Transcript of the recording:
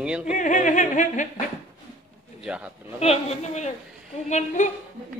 Tuh. Jahat bener. Rambutnya banyak kuman, Bu.